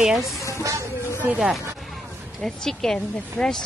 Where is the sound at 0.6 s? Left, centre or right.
Right.